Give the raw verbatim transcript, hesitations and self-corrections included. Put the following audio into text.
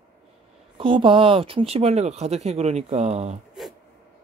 그거 봐. 충치벌레가 가득해. 그러니까.